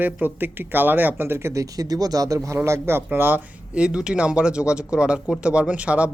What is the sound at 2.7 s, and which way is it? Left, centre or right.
Speech, right.